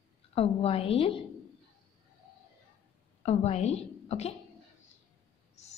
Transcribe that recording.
A while, okay.